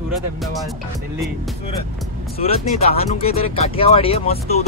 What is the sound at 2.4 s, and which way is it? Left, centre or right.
Speech, centre.